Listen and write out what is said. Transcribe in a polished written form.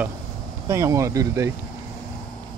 Thing I want to do today.